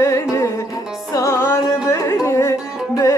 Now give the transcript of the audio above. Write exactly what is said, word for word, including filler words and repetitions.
Beni, sar beni.